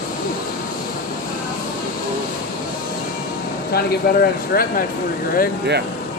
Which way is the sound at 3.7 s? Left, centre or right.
Left.